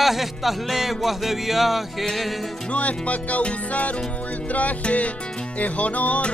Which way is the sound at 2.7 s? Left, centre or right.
Left.